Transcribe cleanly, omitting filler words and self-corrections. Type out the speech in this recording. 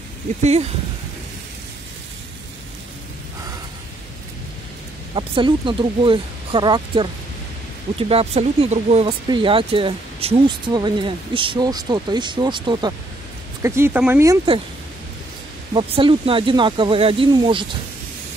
И ты абсолютно другой характер, у тебя абсолютно другое восприятие, чувствование, еще что-то, еще что-то. В какие-то моменты, в абсолютно одинаковые, один может